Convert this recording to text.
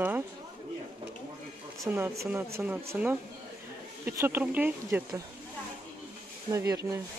Цена, цена, цена, цена. 500 рублей где-то, наверное.